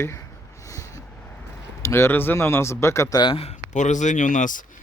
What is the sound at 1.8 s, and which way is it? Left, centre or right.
Speech, left.